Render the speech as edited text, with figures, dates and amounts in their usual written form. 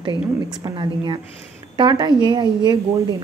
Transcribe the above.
Mix பண்ணாதீங்க. Tata AIA gold.